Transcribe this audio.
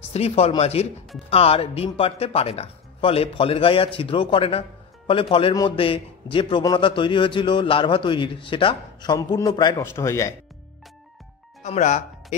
স্ত্রী ফলমাছির আর ডিম পাড়তে পারে না, ফলে ফলের গায়ে আর ছিদ্রও করে না। ফলে ফলের মধ্যে যে প্রবণতা তৈরি হয়েছিল লার্ভা তৈরির, সেটা সম্পূর্ণ প্রায় নষ্ট হয়ে যায়। আমরা এই